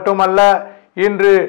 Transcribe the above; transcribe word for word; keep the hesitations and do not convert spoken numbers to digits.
மட்டுமல்ல, இன்று.